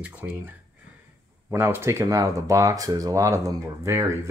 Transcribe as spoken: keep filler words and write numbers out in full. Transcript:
Queen. When I was taking them out of the boxes, a lot of them were very,